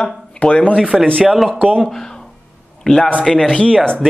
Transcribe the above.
Podemos diferenciarlos con las energías de